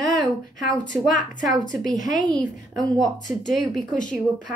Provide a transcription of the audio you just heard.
Know how to act, how to behave and what to do, because you were